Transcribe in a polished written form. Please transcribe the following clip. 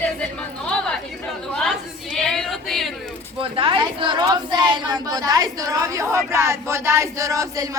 Зельманова і братова з усією родиною. Бодай здоров Зельман, бодай здоров його брат, бодай здоров Зельман.